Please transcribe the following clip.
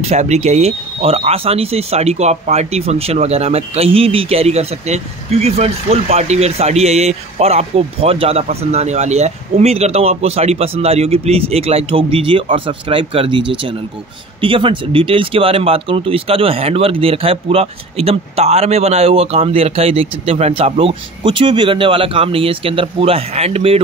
Fabric है ये, और आसानी से इस साड़ी को आप पार्टी फंक्शन वगैरह में कहीं भी कैरी कर सकते हैं, क्योंकि friends full party wear sari है ये और आपको बहुत ज़्यादा पसंद आने वाली है। उम्मीद करता हूँ आपको साड़ी पसंद आ रही होगी। प्लीज़ एक लाइक ठोक दीजिए और सब्सक्राइब कर दीजिए चैनल को। ठीक है फ्रेंड्स, डिटेल्स के बारे में बात करूँ तो इसका जो हैंडवर्क दे रखा है पूरा एकदम तार में बनाया हुआ काम दे रखा है, ये देख सकते हैं फ्रेंड्स आप लोग, कुछ भी बिगड़ने वाला काम नहीं है इसके अंदर, पूरा हैंडमेड।